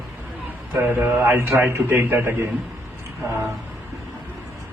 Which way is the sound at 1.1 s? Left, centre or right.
Right.